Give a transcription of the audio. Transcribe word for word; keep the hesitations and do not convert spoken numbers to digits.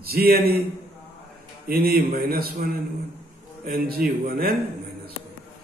G N E, N E minus one and one, N G one and minus one.